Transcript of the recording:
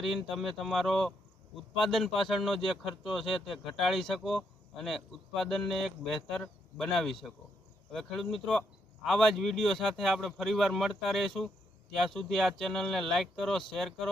કરીને તમે તમારો ઉત્પાદન પાછળનો જે ખર્ચો છે તે ઘટાડી શકો અને ઉત્પાદનને એક બહેતર બનાવી શકો. હવે ખેડૂત મિત્રો, આવા જ વિડીયો સાથે આપણે ફરીવાર મળતા રહીશું. ત્યાં સુધી આ ચેનલને લાઇક કરો, શેર કરો.